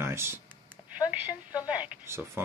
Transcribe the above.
Nice. Function select. So